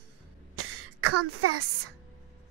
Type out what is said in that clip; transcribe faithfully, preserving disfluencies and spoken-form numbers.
Confess.